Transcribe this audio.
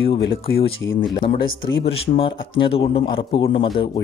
വിലക്കുകയോ ചെയ്യുന്നില്ല. നമ്മുടെ സ്ത്രീ പുരുഷന്മാർ അജ്ഞത കൊണ്ടും അറപ്പുകൊണ്ടും അത്.